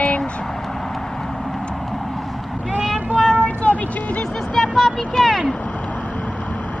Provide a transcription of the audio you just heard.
Your hand forward, so if he chooses to step up, he can.